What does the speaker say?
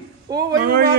ओ भाई।